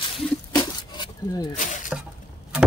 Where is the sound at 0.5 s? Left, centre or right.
Centre.